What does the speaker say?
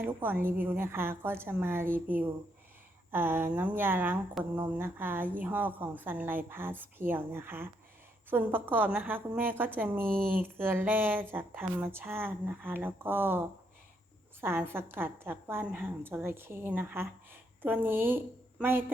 ลูกอ่อนรีวิวนะคะ ก็จะมารีวิว น้ำยาล้างขวดนมนะคะ ยี่ห้อของ Sunlight Plus Pure นะคะ ส่วนประกอบนะคะ คุณแม่ก็จะมีเกลือแร่จากธรรมชาตินะคะ แล้วก็ สารสกัดจากว่านหางจระเข้นะคะ ตัวนี้ไม่